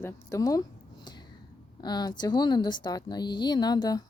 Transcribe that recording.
Тому цього недостатньо. Її треба.